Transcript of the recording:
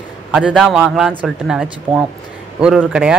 அதுதான் வாங்கலாம்னு சொல்லிட்டு நினச்சி போனோம். ஒரு ஒரு கடையாக.